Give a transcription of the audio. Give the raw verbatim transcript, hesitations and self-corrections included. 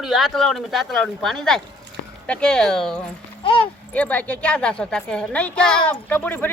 આ તલાવડી આ તલાવડી પાણી જાય. તો કે એ ભાઈ કે ક્યાં જાશો? તા કે નહીં, કે ટબુડી ભરી.